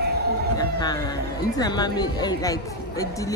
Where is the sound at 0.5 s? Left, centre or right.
Centre.